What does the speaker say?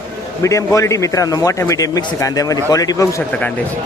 Medium quality मित्रांनो, मोठ्या medium mix कांद्यामध्ये quality बघू शकता कांद्याची.